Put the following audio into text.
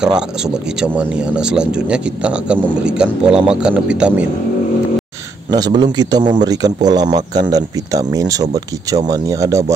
Kerak Sobat Kicau Mania. Nah, selanjutnya kita akan memberikan pola makan dan vitamin. Nah, sebelum kita memberikan pola makan dan vitamin, Sobat Kicau Mania, ada